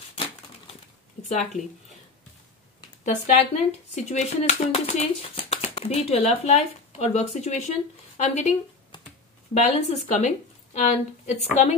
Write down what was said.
Exactly. The stagnant situation is going to change, be it your love life or work situation. I'm getting balance is coming, and it's coming.